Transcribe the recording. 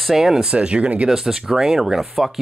Sand and says, you're going to get us this grain or we're going to fuck